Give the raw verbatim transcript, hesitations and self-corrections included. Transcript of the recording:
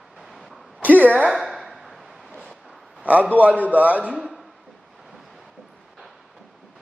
Que é a dualidade.